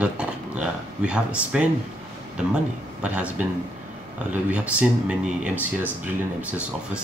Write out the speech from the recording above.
We have spent the money, but has been we have seen many MCS, brilliant MCS officers.